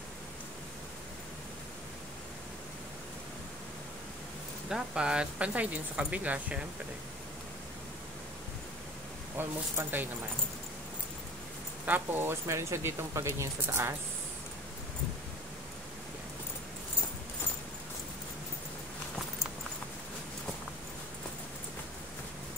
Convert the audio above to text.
Dapat, pantay din sa kabila, syempre. Almost pantay naman. Tapos, meron siya ditong paganyan sa taas. Yan.